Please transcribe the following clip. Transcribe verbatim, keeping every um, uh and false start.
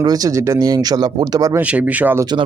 রয়েছে, যেটা নিয়ে ইনশাল্লাহ পড়তে পারবেন, সেই বিষয়ে আলোচনা।